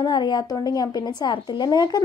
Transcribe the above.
അറിയാത്തതുകൊണ്ട് ഞാൻ പിന്നെ ചേർത്തില്ല. നിങ്ങൾക്ക്.